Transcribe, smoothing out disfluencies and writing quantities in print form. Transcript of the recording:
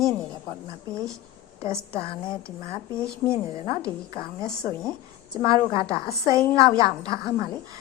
မြင့်နေတယ်ပေါ့။ဒီမှာ pH tester နဲ့ဒီမှာ pH မြင့်နေတယ်နော်ဒီကောင်နဲ့ဆိုရင်ကျမတို့ကဒါအစိမ်းလောက်ရအောင်ထားမှာလေ။